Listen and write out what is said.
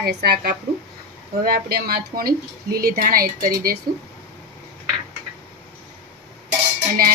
શાક આપણું. હવે આપણે એમાં થોડી લીલી ધાણા એડ કરી દઈશું અને.